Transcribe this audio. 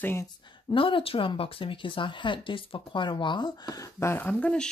It's not a true unboxing because I had this for quite a while, but I'm gonna